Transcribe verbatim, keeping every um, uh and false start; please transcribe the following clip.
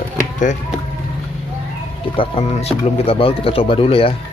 Oke, kita akan sebelum kita baut kita coba dulu ya.